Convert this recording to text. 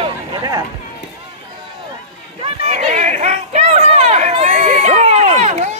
Get up. Go, Maggie! Go, Hope! Come on!